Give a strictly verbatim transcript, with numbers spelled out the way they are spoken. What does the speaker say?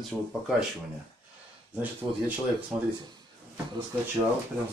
Эти вот покачивания. Значит, вот я человека, смотрите, раскачал, прям.